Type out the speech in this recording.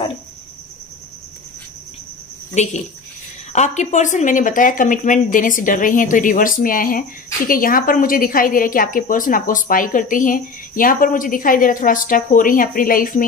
देखिए आपके पर्सन, मैंने बताया कमिटमेंट देने से डर रहे हैं तो रिवर्स में आए हैं, ठीक है। यहाँ पर मुझे दिखाई दे रहा है कि आपके पर्सन आपको स्पाई करते हैं। यहाँ पर मुझे दिखाई दे रहा है थोड़ा स्टक हो रही हैं अपनी लाइफ में।